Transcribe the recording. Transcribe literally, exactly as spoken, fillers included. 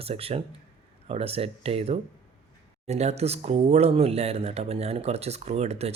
Section അവിടെ set ചെയ്തു. ഇതിന്റെ അകത്ത് സ്ക്രൂകളൊന്നും ഇല്ലായിരുന്നു കേട്ടോ. അപ്പോൾ ഞാൻ കുറച്ച് സ്ക്രൂ എടുത്ത് വെച്ചു.